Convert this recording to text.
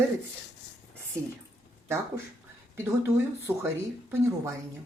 Перець, сіль. Також підготую сухарі панірувальні.